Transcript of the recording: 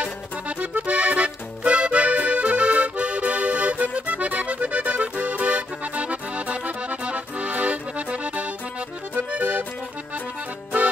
(no speech)